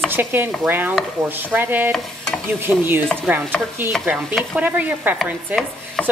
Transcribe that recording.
Chicken, ground or shredded. You can use ground turkey, ground beef, whatever your preference is.